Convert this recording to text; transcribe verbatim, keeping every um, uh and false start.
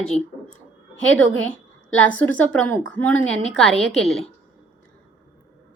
हे दोघे लासूरचा प्रमुख म्हणून यांनी कार्य केले.